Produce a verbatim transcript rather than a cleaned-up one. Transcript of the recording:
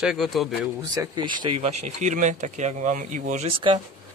Czego to był? Z jakiejś tej właśnie firmy, takie jak mam i łożyska.